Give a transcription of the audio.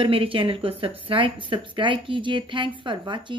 और मेरे चैनल को सब्सक्राइब कीजिए। Thanks for watching.